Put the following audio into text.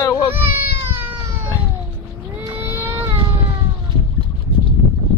Walk.